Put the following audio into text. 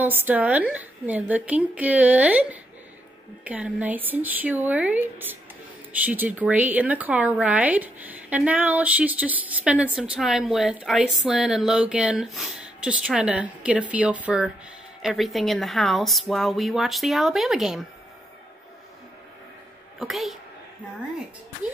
Almost done. They're looking good. Got them nice and short. She did great in the car ride. And now she's just spending some time with Icelyn and Logan, just trying to get a feel for everything in the house while we watch the Alabama game. Okay. All right.